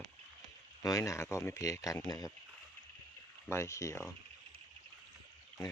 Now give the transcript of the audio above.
น้อยหนาก็ไม่แพ้กันนะครับ ใบเขียว